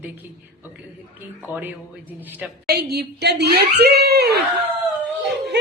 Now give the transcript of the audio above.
দেখি ওকে কি করে ও ওই জিনিসটা। এই গিফটটা দিয়েছে।